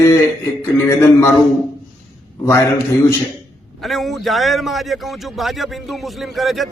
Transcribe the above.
એક નિવેદન મારું વાયરલ થયું છે. અને હું જાહેરમાં આજે કહું છું, ભાજપ હિન્દુ મુસ્લિમ કરે છે.